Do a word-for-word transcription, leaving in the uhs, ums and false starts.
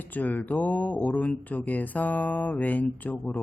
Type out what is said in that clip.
줄도 오른쪽에서 왼쪽으로.